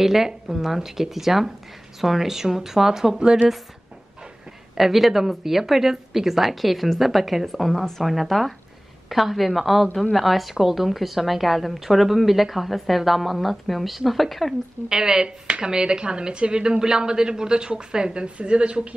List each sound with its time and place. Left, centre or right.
0.0 s a woman's voice: centre
4.7 s a woman's voice: centre
14.9 s speech: right
15.2 s speech: right
18.2 s a woman's voice: right